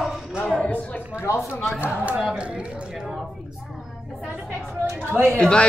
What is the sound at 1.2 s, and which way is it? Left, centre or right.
Speech, left.